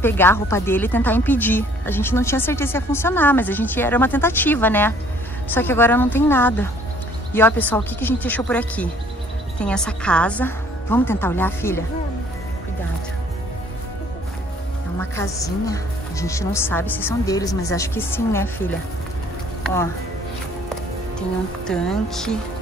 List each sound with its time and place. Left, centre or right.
0.0 s speech: centre
15.0 s a woman's voice: centre
21.6 s speech: centre